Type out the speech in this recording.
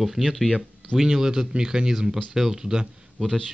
Нету, я вынял этот механизм, поставил туда вот отсюда.